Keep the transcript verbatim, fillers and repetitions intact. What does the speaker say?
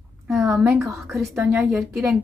Մենք քրիստոնյա երկիր ենք։